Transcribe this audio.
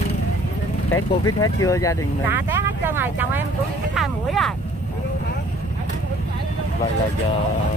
Test Covid hết chưa gia đình mình? Dạ test hết trơn rồi, chồng em cũng chích 2 mũi rồi. Vậy là giờ.